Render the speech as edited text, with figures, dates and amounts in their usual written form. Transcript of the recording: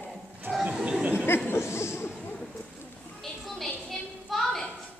It will make him vomit.